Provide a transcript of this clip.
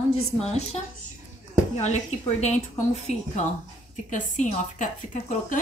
Não desmancha. E olha aqui por dentro como fica, ó. Fica assim, ó, fica crocante.